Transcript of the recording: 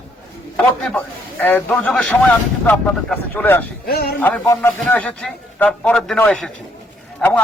প্রতি দুর্যোগের সময় আমি কিন্তু আপনাদের কাছে চলে আসি। আমি বন্যার দিনেও এসেছি, তার পরের দিনেও এসেছি এবং।